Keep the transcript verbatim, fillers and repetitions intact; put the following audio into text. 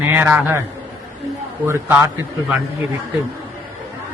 நேராக ஒரு காட்டிற்குள் வண்டியை விட்டு.